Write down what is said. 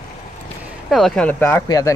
Now looking on the back, we have that